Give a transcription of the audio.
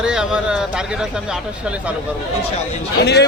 আমার টার্গেট আছে আমি 28 সালে চালু করবো। মানে।